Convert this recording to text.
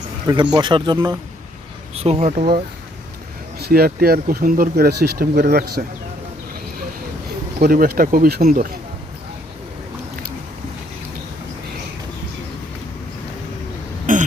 এখানে বসার জন্য সোফা টোফা চেয়ার টিয়ার খুব সুন্দর করে সিস্টেম করে রাখছে। পরিবেশটা খুবই সুন্দর।